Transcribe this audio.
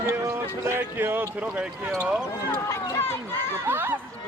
찾아갈게요. 들어갈게요.